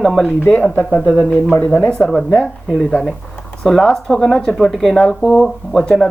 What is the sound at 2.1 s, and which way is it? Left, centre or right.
Speech, centre.